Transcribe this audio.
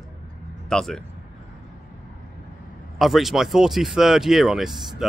Does it? I've reached my 43rd year on this